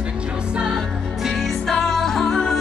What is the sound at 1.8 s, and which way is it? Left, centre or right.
Music, centre.